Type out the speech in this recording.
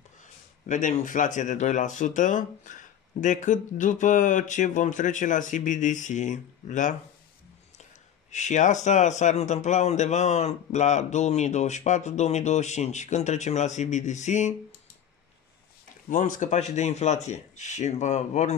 vedem inflație de 2% decât după ce vom trece la CBDC, da? Și asta s-ar întâmpla undeva la 2024-2025. Când trecem la CBDC, vom scăpa și de inflație și vor.